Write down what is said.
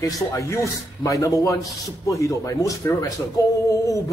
Okay, so I use my number one superhero, my most favorite wrestler, Goldberg.